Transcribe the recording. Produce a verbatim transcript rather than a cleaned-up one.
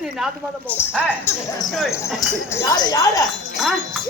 நீ நாத்தமா தான் போவேன். யாரு யாரு? ஆ?